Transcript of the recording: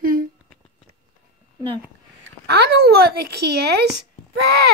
No. I know what the key is. There.